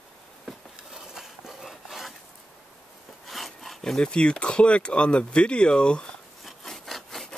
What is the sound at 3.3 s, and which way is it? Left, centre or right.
Speech, centre.